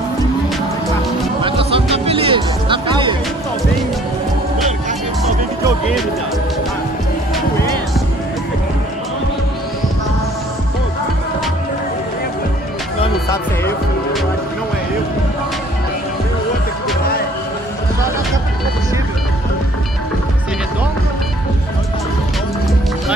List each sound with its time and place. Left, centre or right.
1.4 s music: right